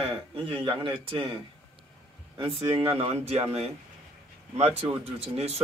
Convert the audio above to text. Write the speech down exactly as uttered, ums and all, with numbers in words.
N yin yang ne tin n si ŋa na n diame Matthew dut ni.